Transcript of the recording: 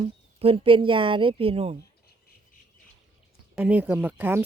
เพิ่นเป็นยาเด้พี่น้อง อันนี้ก็มะขาม